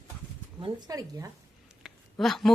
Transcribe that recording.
મને સડી ગયા. વાહ.